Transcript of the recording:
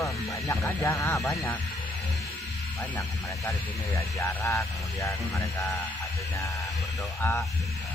Banyak aja, banyak. Banyak mereka di sini ya ziarah, kemudian mereka akhirnya berdoa.